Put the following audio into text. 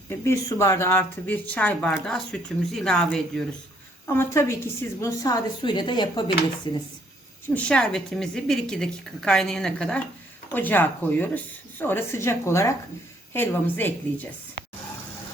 Ve bir su bardağı artı bir çay bardağı sütümüzü ilave ediyoruz. Ama tabii ki siz bunu sade suyla da yapabilirsiniz. Şimdi şerbetimizi 1-2 dakika kaynayana kadar ocağa koyuyoruz. Sonra sıcak olarak helvamızı ekleyeceğiz.